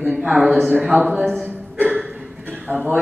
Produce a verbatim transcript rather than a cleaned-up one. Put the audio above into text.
Feeling powerless or helpless. Avoid.